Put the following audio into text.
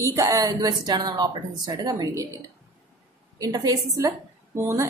ഇത് വെച്ചിട്ടാണ് നമ്മൾ ഓപ്പറേറ്റിംഗ് സിസ്റ്റമായിട്ട് കമ്മ്യൂണിക്കേറ്റ് ചെയ്യുന്നത്. ഇന്റർഫേസസിൽ മൂന്ന്.